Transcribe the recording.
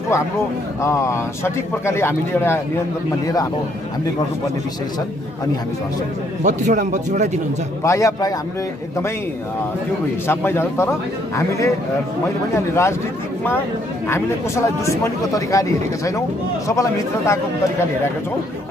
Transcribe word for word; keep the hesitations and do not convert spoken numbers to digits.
हाम्रो सठिक प्रकारले हामीले एउटा नियन्त्रणमा लिएर अब हामीले गर्नुपर्ने विषय छन् अनि हामी गर्छौँ। बत्तिसवटामा बत्तिसवटै दिनुहुन्छ? प्राय प्राय हामीले एकदमै त्यो हिसाबमै जान्छ, तर हामीले मैले भनिहालेँ राजनीतिकमा हामीले कसैलाई दुश्मनीको तरिकाले हेरेका छैनौँ, सबैलाई मित्रताको तरिकाले हेरेका छौँ।